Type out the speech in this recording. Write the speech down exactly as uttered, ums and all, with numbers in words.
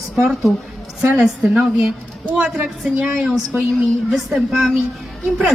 Sportu w Celestynowie uatrakcyjniają swoimi występami imprezę.